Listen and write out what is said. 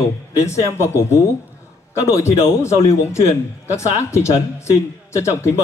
Đến xem và cổ vũ các đội thi đấu giao lưu bóng chuyền các xã, thị trấn. Xin trân trọng kính mời.